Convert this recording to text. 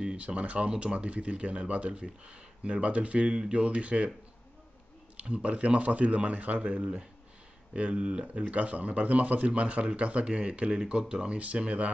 Se manejaba mucho más difícil que en el Battlefield. En el Battlefield yo dije, me parecía más fácil de manejar el caza. Me parece más fácil manejar el caza que el helicóptero. A mí se me da.